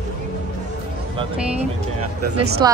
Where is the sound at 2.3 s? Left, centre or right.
Right.